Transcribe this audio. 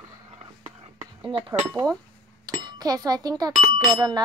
In the purple. Okay, so I think that's good enough.